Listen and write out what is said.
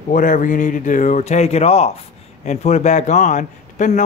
Whatever you need to do, or take it off and put it back on, depending on